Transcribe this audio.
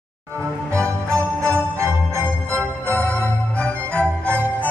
(no speech)